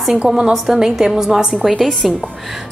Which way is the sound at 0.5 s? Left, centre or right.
Centre.